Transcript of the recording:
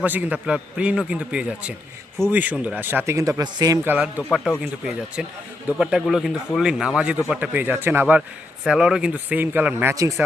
পাশাপাশি কিন্তু আপনারা প্রিন্টও কিন্তু পেয়ে যাচ্ছেন, খুবই সুন্দর। আর সাথে কিন্তু আপনার সেম কালার দোপাট্টাও কিন্তু পেয়ে যাচ্ছেন। দোপাট্টাগুলো কিন্তু ফুললি নামাজি দোপাট্টা পেয়ে যাচ্ছেন। আবার স্যালোয়ারও কিন্তু same colour matching.